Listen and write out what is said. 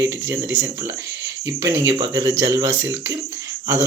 83 அந்த டிசைன் ஃபுல்லாக. இப்போ நீங்கள் பார்க்குறது ஜல்வா சில்க்கு. அதோட.